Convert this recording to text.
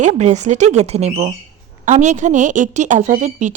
ব্রেসলেটে গেঁথে নেব। আমি এখানে একটি অ্যালফাবেট বিট।